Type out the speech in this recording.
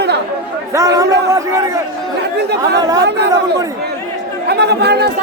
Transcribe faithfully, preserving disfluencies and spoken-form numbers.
Sir, আমরা washing আমরা রাত্রে যাপন করি। আমাকে।